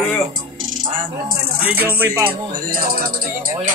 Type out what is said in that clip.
Medyo may pa ako.